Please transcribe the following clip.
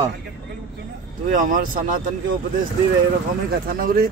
তুই আমার সনাতনকে উপদেশ দিবে এরকমই কথা না করি।